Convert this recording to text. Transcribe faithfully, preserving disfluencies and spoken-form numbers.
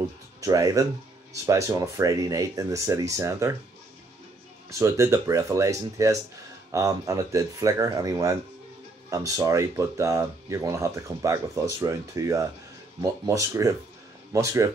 Driving, especially on a Friday night in the city centre. So I did the breathalyzing test, um, and it did flicker, and he went, I'm sorry, but uh, you're gonna have to come back with us round to uh, Musgrave, Musgrave.